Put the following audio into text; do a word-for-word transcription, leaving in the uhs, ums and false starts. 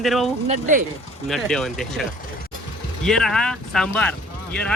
रे बाबू? नड्डे. नड्डे म्हणते. ये रहा सांबार, ये रहा.